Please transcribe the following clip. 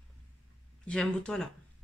J'ai un bouton là.